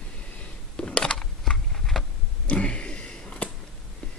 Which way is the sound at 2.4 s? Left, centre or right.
Left.